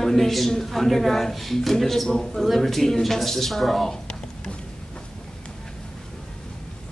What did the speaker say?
One nation, under God, indivisible, with liberty and justice for all.